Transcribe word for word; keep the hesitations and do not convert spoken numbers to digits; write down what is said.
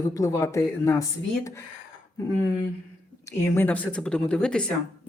Випливати на світ. М, І ми на все це будемо дивитися.